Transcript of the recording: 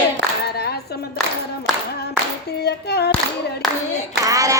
ખારા સમુદ્રમાં બેઠી એક વીરડી. ખારા.